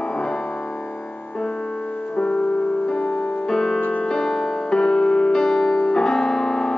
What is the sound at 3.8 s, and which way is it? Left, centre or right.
Music, left.